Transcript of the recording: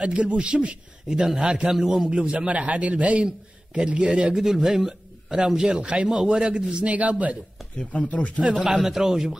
تقلبوا الشمس، إذا النهار كامل هو مقلوب زعما راه حاضر البهايم، كتلقاه راقد والبهايم راهم جاي الخيمة وهو راقد في الزنيقه بوحدو. كيبقى مطروش تما. يبقى مطروش.